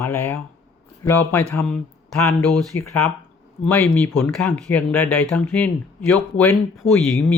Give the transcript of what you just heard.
แล้ว ลองไปทำทานดูสิครับ ไม่มีผลข้างเคียงใดๆทั้งสิ้น ยกเว้นผู้หญิงมี